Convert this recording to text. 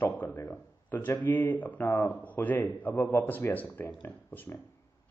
Stop कर देगा। तो जब ये अपना हो जाए, अब आप वापस भी आ सकते हैं अपने उसमें।